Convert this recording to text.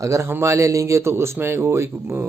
अगर हिमालय लेंगे तो उसमें वो एक।